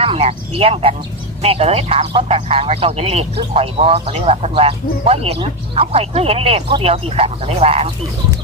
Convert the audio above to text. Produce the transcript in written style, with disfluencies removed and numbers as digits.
ำเนี่ยเลี้ยงกัน แม่ก็เลยถามคนข้างๆว่าเจ้าเห็นเลขคือข่อยบ่ก็เลยว่าเพิ่นว่าบ่เห็นเอาข่อยคือเห็นเลขผู้เดียวที่สั่นก็เลยว่าอังซี่